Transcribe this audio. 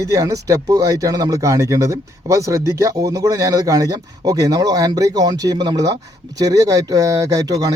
രീതിയാണ്, സ്റ്റെപ്പ് ആയിട്ടാണ് നമ്മൾ കാണിക്കേണ്ടത്. അപ്പോൾ അത് ശ്രദ്ധിക്കുക. ഒന്നുകൂടെ ഞാനത് കാണിക്കാം. ഓക്കെ, നമ്മൾ hand brake on ചെയ്യുമ്പോൾ നമ്മളിതാ ചെറിയ കയറ്റമൊക്കെ.